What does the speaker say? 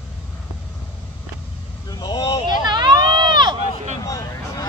Get no!